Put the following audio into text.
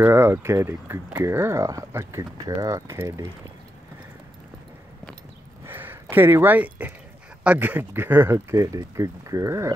Girl, Katie, good girl. A good girl, Katie. Katie, right? A good girl, Katie, good girl.